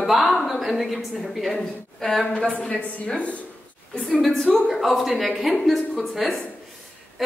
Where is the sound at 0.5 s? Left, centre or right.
Centre.